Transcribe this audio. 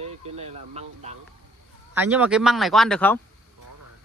Cái này là măng đắng. À nhưng mà cái măng này có ăn được không?